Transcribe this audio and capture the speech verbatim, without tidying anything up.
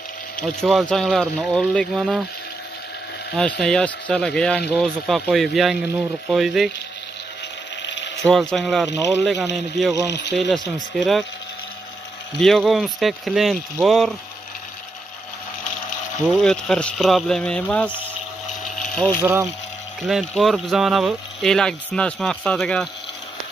Chuvalchanglarni oldik mana. Mana shunday yashikchalarga yangi ozuqa qo'yib, yangi nur qo'ydik. Chuvalchanglarni oldik. Ana endi biogumusga elashimiz kerak. Biogumusga klient bor. Bu o'tqirish problema emas. Hozir ham klient bor. Biz mana bu elakni sinash maqsadiga.